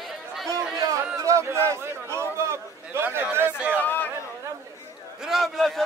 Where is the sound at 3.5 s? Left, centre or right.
Right.